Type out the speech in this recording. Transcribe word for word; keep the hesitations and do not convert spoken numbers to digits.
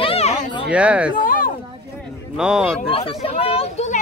Yes. No, this is.